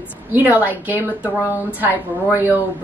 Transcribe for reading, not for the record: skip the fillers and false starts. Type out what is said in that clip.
You know, like Game of Thrones type royal.